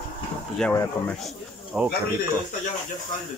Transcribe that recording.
Pues ya voy a comer. Oh, qué rico. Esta ya está.